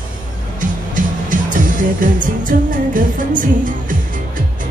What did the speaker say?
从这感情中那个分析。